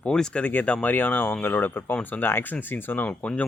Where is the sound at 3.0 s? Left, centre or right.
Centre.